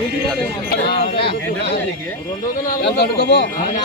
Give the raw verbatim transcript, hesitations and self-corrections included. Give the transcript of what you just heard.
ఎంత అడుగుతావో?